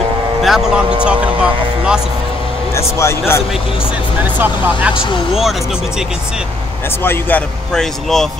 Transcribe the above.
Babylon be talking about a philosophy? That's why you doesn't make any sense, man. It's talking about actual war that's gonna be taking sense. That's why you gotta praise the Lord.